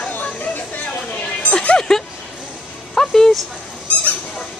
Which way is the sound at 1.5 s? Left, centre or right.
Left.